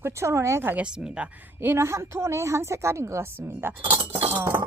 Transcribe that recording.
9,000원에 가겠습니다. 얘는 한 톤에 한 색깔인 것 같습니다.